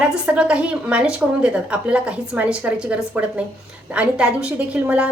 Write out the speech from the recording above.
महाराज सगळं काही मॅनेज करून देतात, आपल्याला काहीच मॅनेज करायची गरज पडत नाही. आणि त्या दिवशी देखील मला.